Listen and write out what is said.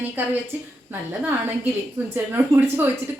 ഈ കറി വെച്ച് നല്ലതാണെങ്കിൽ സുനിച്ചേട്ടനോടും കൂടി ചോദിച്ചിട്ട്.